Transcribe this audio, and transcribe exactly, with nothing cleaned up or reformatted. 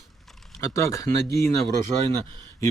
А так, надійна, врожайна і